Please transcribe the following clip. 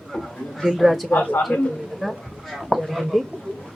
దిల్ రాజు గారి చేతుల మీదుగా జరిగింది.